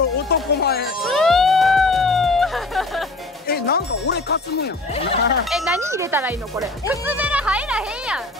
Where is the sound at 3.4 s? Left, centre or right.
Left.